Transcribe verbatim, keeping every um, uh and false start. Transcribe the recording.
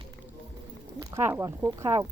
คลุกข้าวก่อนคลุกข้าว